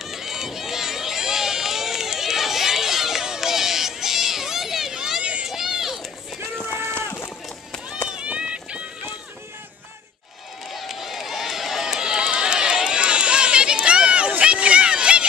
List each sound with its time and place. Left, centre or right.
0.0 s run: centre
8.1 s run: centre
10.7 s run: centre